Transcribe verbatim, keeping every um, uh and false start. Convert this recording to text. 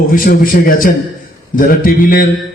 অফিসে অফিসে গেছেন, যারা টেবিলের।